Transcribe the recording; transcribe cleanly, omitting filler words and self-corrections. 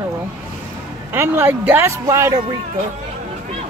I'm like, that's right, Arika.